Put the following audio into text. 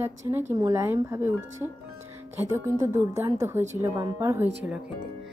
যাচ্ছে না কি মোলায়েমভাবে উঠছে। খেতেও কিন্তু দুর্দান্ত হয়েছিল, বাম্পার হয়েছিল খেতে।